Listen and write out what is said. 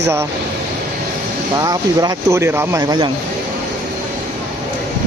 Tapi beratur dia ramai panjang.